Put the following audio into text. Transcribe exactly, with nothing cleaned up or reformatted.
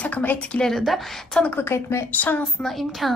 Takım etkilere de tanıklık etme şansına, imkanına.